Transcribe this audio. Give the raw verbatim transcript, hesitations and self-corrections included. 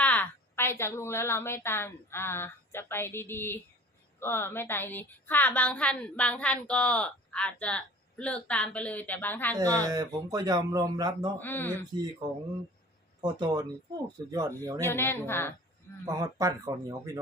ค่ะ ไปจากลุงแล้วเราไม่ตาม อ่า จะไปดีๆ ก็ไม่ตามดีค่ะ บางท่าน บางท่านก็อาจจะเลิกตามไปเลย แต่บางท่าน แต่ ก็ ผมก็ยอมยอมรับเนาะ อืม FC ของ พ่อโตนี่โอ้สุดยอดเหนียวแน่น เหนียวแน่นค่ะอืม ปาฮอดปั้นข้าวเหนียวพี่น้อง.